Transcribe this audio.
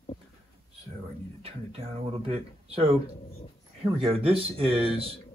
So I need to turn it down a little bit. So here we go. This is